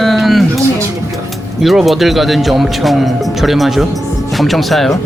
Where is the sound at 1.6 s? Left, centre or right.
Centre.